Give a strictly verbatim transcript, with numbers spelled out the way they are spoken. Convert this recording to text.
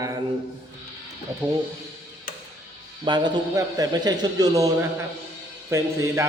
าน กระทุ้ง บานกระทุ้งครับแต่ไม่ใช่ชุดยูโรนะครับเฟรมสีดำ